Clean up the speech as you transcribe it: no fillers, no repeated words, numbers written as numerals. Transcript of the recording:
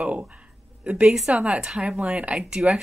Based on that timeline, I do